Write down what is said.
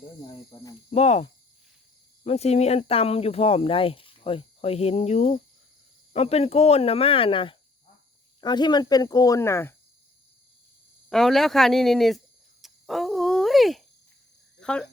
เด้อใหญ่ปานนั้น บ่ มันสิมีอันตำอยู่พร้อมได้ ข่อยเห็นอยู่ เอาเป็นโกนนะมานะ เอาที่มันเป็นโกนนะ เอาแล้วค่ะ นี่ นี่ นี่ โอ้ย เขา